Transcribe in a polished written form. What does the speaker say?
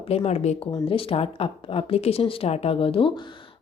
Apply ಮಾಡಬೇಕು ಅಂದರೆ application start ಆಗೋದು.